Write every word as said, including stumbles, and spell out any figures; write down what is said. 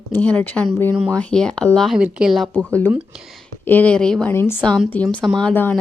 நிகரற்ற அன்புடையனுமாகிய அல்லாஹ்விற்கு எல்லா புகழும். ஏக இறைவனின் சாந்தியும் சமாதான.